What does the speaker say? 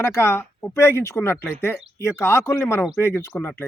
కనుక ఉపయోగించుకున్నట్లయితే, ఈ యొక్క ఆకుల్ని మనం ఉపయోగించుకున్నట్లయితే.